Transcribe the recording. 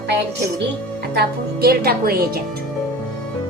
Pan ठेवली, आता आपण तेल टाकूया याच्यात.